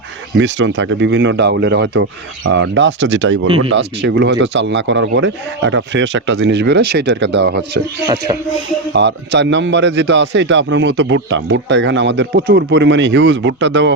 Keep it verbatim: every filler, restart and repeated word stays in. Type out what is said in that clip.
মিশ্রণ থাকে, বিভিন্ন ডাউলের হয়তো ডাস্ট যেটাই বলবো ডাস্ট, সেগুলো হয়তো চালনা করার পরে একটা ফ্রেশ একটা জিনিস বেরোয়, সেইটাকে দেওয়া হচ্ছে। আচ্ছা। আর চার নম্বরে যেটা আছে এটা আপনার মূলত ভুট্টা। ভুট্টা এখানে আমাদের প্রচুর পরিমাণে হিউজ ভুট্টা দেওয়া।